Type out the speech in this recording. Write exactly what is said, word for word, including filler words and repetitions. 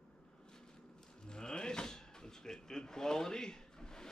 Nice. Let's get good quality.